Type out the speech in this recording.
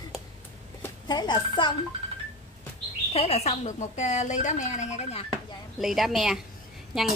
Thế là xong. Thế là xong được một cái ly đá me này nha cả nhà. Ly đá me. Nhân.